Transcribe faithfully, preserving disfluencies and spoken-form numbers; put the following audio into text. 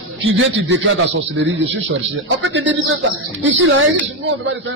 Tu viens, tu déclares ta sorcellerie, je suis sorcier. On peut te délivrer ça. Ici, là, nous, on ne peut pas le faire.